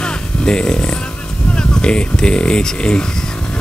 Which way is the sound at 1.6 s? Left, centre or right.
Centre.